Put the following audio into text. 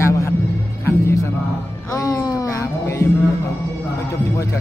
ការហាត់ខាត់ជាងសិន អូ ការពេលយើងទៅជុំជាមួយ។